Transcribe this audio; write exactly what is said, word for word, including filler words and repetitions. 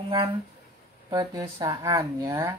Pedesaan ya.